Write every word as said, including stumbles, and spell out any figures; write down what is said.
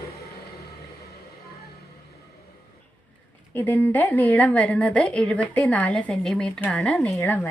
ഇതിന്റെ നീളം വരുന്നത് എഴുപത്തി നാല് സെൻറ്റിമീറ്റർ ആണ് നീളം.